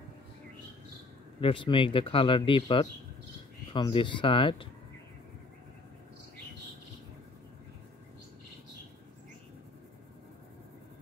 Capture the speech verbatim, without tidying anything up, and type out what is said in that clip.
Let's make the color deeper from this side.